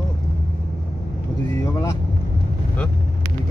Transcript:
Batu Jio malah. Hah?